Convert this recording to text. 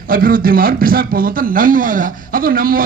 ಅಭಿವೃದ್ಧಿ ಮಾಡಿ ಬಿಸಾಕ್ಬೋದು ಅಂತ ನನ್ನ ವಾದ. ಅದು ನಮ್ಮ ವಾದ.